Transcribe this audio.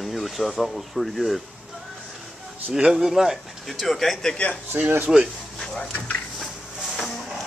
Which I thought was pretty good. So you have a good night. You too, okay? Take care. See you next week. All right.